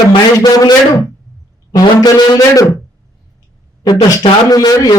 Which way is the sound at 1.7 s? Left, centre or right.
Left.